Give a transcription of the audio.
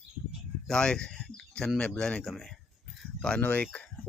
ગાય જન્મે બધાને ગમે. તો આનો એક.